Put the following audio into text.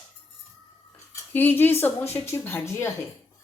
ही जी समोशाची भाजी आहे.